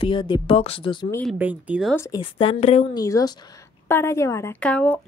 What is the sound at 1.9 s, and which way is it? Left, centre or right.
Speech, centre.